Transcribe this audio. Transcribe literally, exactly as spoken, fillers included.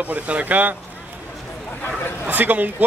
Por estar acá. Así como un